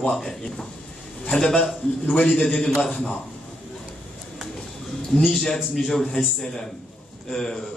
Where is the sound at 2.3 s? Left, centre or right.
Left.